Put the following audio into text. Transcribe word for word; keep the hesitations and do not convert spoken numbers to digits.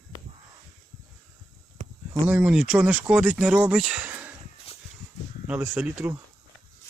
Воно йому нічого не шкодить, не робить. Але селітру.